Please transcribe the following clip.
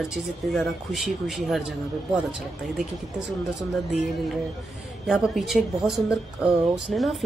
हर चीज़ इतनी ज़्यादा खुशी खुशी हर जगह पे, बहुत अच्छा लगता है। ये देखिए कितने सुंदर सुंदर दिए मिल रहे हैं। यहाँ पर पीछे एक बहुत सुंदर उसने ना।